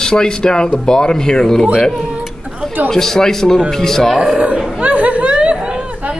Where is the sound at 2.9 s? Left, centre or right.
Centre.